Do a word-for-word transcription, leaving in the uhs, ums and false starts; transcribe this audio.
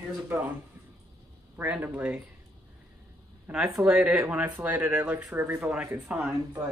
Here's a bone, randomly. And I filleted it. When I filleted it, I looked for every bone I could find, but.